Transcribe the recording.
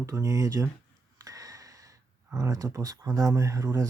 To nie jedzie. Ale to poskładamy rurę.